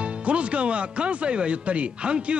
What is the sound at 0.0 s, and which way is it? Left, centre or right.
Speech, right.